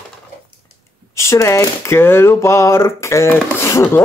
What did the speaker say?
Shrek, lu porc.